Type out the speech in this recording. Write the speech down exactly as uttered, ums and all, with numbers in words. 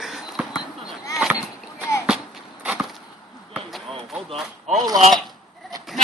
Oh, hold up. Hold up.